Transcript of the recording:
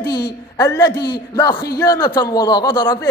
الذي لا خيانة ولا غدر فيه.